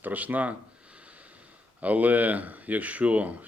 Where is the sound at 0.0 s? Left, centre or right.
Right.